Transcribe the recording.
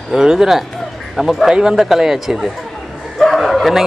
எழுதுகிறேன். நமக்கு கை வந்த கலையாச்சு இது. என்னங்க?